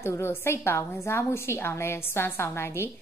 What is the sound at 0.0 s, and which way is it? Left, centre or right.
A woman's voice, left.